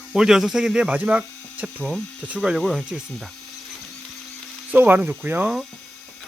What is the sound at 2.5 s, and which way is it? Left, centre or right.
Speech, centre.